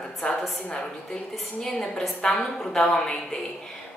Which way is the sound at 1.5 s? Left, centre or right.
Centre.